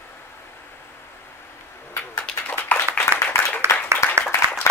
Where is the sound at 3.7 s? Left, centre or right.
Left.